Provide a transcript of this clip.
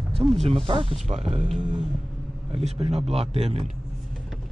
Someone's in my parking spot. I guess I better not block them in.